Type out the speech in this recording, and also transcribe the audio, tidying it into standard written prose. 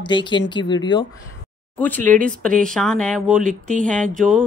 देखिए इनकी वीडियो। कुछ लेडीज़ परेशान हैं, वो लिखती हैं जो।